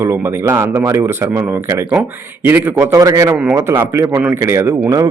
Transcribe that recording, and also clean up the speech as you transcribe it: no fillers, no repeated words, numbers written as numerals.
சொல்லுவோம் பார்த்தீங்களா, அந்த மாதிரி ஒரு சருமம் நமக்கு கிடைக்கும். இதுக்கு கொத்தவரங்காய் நம்ம முகத்தில் அப்ளை பண்ணணும்னு கிடையாது. உணவு.